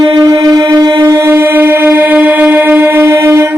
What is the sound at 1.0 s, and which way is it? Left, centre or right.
Shofar, right.